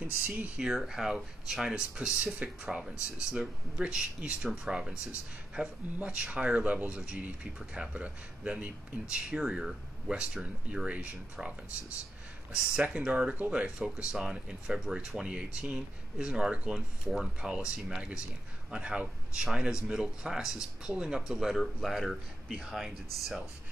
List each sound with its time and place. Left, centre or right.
0.0 s speech: right
0.7 s speech: centre
5.9 s speech: right
12.8 s speech: right
21.5 s speech: centre
22.7 s speech: centre